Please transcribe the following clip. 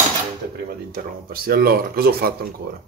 Prima di interrompersi. Allora, cosa ho fatto ancora?